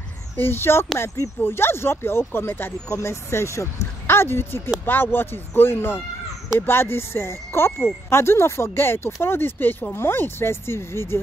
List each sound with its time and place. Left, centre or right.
0.4 s speech: left
2.9 s speech: left